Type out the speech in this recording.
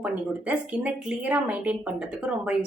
பண்ணி கொடுத்து ஸ்கின்னை கிளியராக மெயின்டைன் பண்ணுறதுக்கு ரொம்ப.